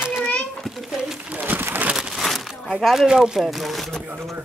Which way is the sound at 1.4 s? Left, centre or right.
Right.